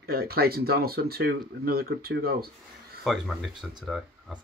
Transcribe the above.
Clayton Donaldson, another good two goals. I thought he was magnificent today. I